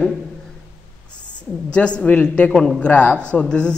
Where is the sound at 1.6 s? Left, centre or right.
Centre.